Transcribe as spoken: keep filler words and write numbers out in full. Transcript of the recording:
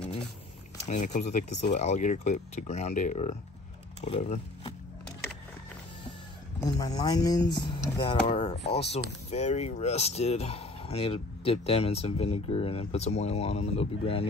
And it comes with like this little alligator clip to ground it or whatever. And my linemen's that are also very rusted. I need to dip them in some vinegar and then put some oil on them and they'll be brand new.